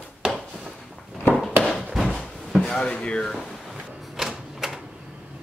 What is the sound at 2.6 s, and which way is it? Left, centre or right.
Speech, left.